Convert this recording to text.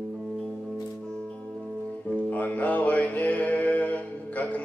А на войне, как